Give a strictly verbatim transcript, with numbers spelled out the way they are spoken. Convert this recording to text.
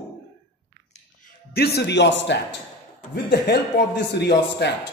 This rheostat, with the help of this rheostat,